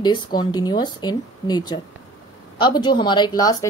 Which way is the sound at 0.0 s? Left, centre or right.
Centre.